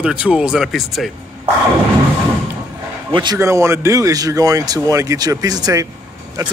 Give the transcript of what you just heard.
Other tools than a piece of tape. What you're going to want to do is you're going to want to get you a piece of tape that's